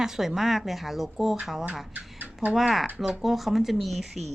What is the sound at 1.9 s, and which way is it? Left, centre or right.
Speech, right.